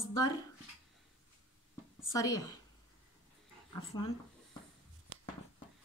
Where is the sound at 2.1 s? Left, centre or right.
Centre.